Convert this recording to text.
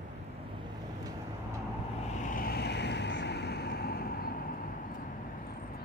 (no speech)